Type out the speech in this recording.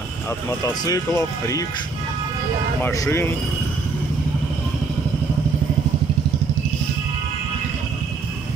От мотоциклов, рикш, машин.